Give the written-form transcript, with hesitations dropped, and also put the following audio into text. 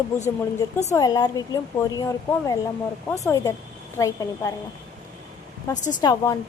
பூஜை முடிஞ்சிருக்கும். ஸோ எல்லார் வீட்லேயும் பொரியும் இருக்கும், வெல்லமும் இருக்கும். ஸோ இதை ட்ரை பண்ணி பாருங்கள். First stove on.